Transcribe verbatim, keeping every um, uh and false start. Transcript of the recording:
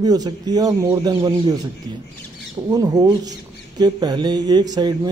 भी हो सकती है और more than one भी हो सकती है। तो उन होल्स के पहले एक साइड में।